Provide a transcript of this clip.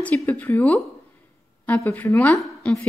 Petit peu plus haut, un peu plus loin, on fait